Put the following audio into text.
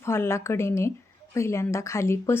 फॉलला कडेने पहिल्यांदा खाली.